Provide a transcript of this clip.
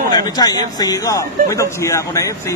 คนไหนไม่ใช่ FC ก็ไม่ต้องเชียร์คนไหน FC